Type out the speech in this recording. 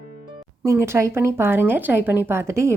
நீங்கள் ட்ரை பண்ணி பாருங்கள். ட்ரை பண்ணி பார்த்துட்டு.